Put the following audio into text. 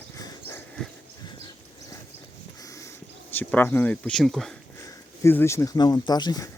Чи прагне на відпочинку фізичних навантажень.